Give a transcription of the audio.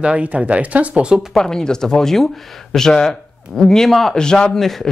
Dalej, i tak dalej. W ten sposób Parmenides dowodził, że nie ma żadnych